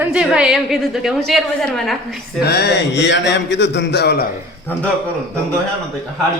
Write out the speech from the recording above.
સંજયભાઈ એમ કીધું હતું કે હું શેર બજારમાં નાખું. નહીં, એ આને એમ કીધું ધંધા ઓલા ધંધો કરું, ધંધો હેનો તો કે હાડી.